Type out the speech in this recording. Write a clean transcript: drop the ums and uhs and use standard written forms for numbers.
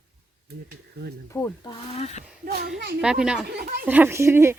มันจะคืน พูดป้า ไปพี่น้องสำหรับคลิปนี้